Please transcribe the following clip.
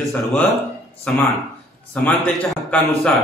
सर्व समान. समानतेच्या हक्कानुसार.